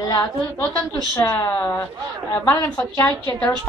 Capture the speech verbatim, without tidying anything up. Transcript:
Αλλά όταν τους ε, βάλανε φωτιά και τέλος.